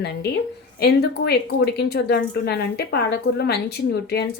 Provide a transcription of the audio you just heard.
అండి. ఎందుకు ఎక్కువ ఉడికించొద్దు అంటున్నానంటే పాలకూరలో మంచి న్యూట్రియంట్స్.